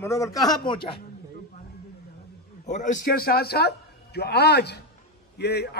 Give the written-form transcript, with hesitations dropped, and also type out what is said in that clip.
मनोबल कहाँ पहुंचा है। और इसके साथ साथ जो आज ये।